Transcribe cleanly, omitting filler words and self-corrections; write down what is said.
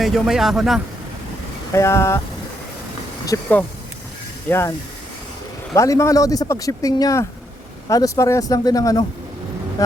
Medyo may ahon na. Kaya shift ko. Yan. Bali mga lodi, sa pag-shifting niya, halos parehas lang din ng ano.